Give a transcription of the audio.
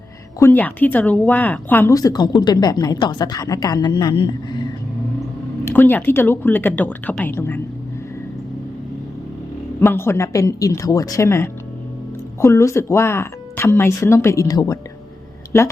คุณอยากที่จะรู้ว่าความรู้สึกของคุณเป็นแบบไหนต่อสถานการณ์นั้นๆ คุณอยากที่จะรู้คุณเลยกระโดดเข้าไปตรงนั้น บางคนนะเป็น introvert ใช่ไหม คุณรู้สึกว่าทำไมฉันต้องเป็น introvert แล้ว